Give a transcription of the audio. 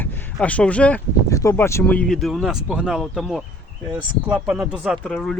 А що вже, хто бачить мої відео, у нас погнало тамо з клапана дозатора.